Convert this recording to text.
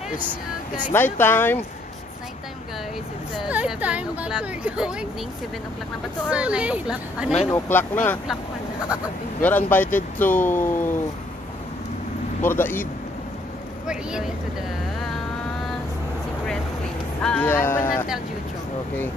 It's night time. It's nighttime, guys. It's 7 o'clock in the evening. 7 o'clock na ba to or 9 o'clock? 9 o'clock na. 9 o'clock pa na. We're invited to for the Eid. We're going to the secret place. I will not tell Jucho. Okay.